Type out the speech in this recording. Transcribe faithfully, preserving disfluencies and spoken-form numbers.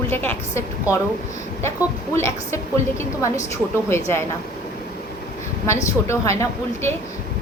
ভুলটাকে অ্যাকসেপ্ট করো। দেখো, ভুল অ্যাকসেপ্ট করলে কিন্তু মানুষ ছোটো হয়ে যায় না, মানুষ ছোটো হয় না, উল্টে।